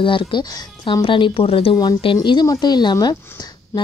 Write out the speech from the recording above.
தான் இருக்குது. சாம்பிராணி போடுறது 110. இது மட்டும் இல்லாமல்.